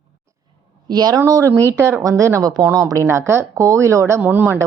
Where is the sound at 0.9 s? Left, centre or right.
Right.